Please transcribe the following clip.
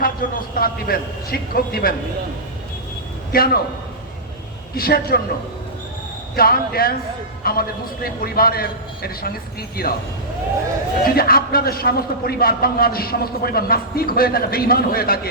জন্য ওস্তাদ দিবেন, শিক্ষক দিবেন। কেন, কিসের জন্য? গান, ড্যান্স আমাদের মুসলিম পরিবারের এটা সংস্কৃতি না। যদি আপনাদের সমস্ত পরিবার, বাংলাদেশের সমস্ত পরিবার নাস্তিক হয়ে থাকে, বেঈমান হয়ে থাকে।